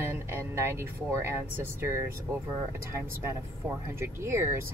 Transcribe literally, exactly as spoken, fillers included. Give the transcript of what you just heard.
ninety-four ancestors over a time span of four hundred years.